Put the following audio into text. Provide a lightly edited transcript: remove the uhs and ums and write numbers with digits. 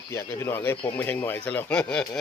เปียกเลยพี่น้องเอ้ยผมก็แห้งหน่อยซะแล้ว